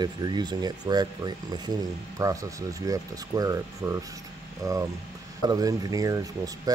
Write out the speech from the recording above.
If you're using it for accurate machining processes, you have to square it first. A lot of engineers will spec.